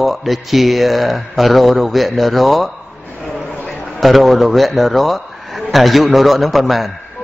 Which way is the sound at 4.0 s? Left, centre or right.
Centre.